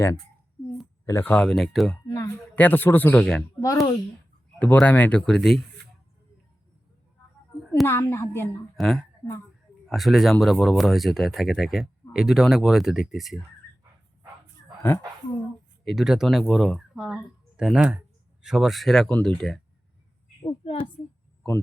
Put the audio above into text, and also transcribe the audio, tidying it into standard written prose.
কেন? তাহলে খাওয়াবেন একটু? না। তো এত ছোট ছোট কেন? বড় হইব। তো বড় আমি একটু করে দিই। না, আপনি হাত দেন না। হ্যাঁ? না। আসলে জাম্বুরা বড় বড় হয়েছে তো থাকে থাকে। এই দুটো অনেক বড় তো দেখতেছি। হ্যাঁ, এই দুটা তো অনেক বড়। হ্যাঁ। তাই না? সবার সেরা কোন দুইটা? উপরে আছে। কোন?